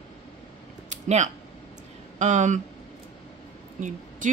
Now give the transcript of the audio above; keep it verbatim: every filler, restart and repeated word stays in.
Now, um, you do